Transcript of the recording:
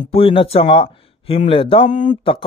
Puina changa him leh dam taka.